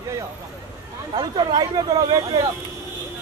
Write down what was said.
Shahrukh sir right में थोड़ा, wait wait.